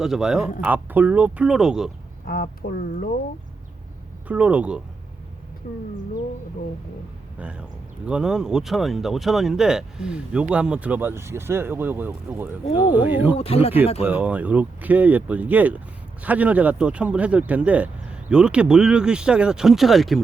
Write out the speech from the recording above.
써줘봐요. 아폴로 플로로그. 아폴로 플로로그. 플로로그. 네, 이거는 5,000원입니다. 5,000원인데 요거 한번 들어봐 주시겠어요? 요거. 오, 달라, 이렇게 달라, 예뻐요. 요렇게 예뻐. 이게 사진을 제가 또 첨부를 해드릴 텐데 요렇게 물리기 시작해서 전체가 이렇게.